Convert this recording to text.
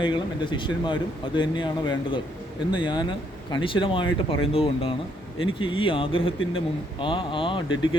എന്റെ ശിഷ്യന്മാരും അത് തന്നെയാണ് വേണ്ടത് എന്ന് ഞാൻ കണിശരമായിട്ട് പറയുന്നത് കൊണ്ടാണ് എനിക്ക് ഈ ആഗ്രഹത്തിന്റെ ആ.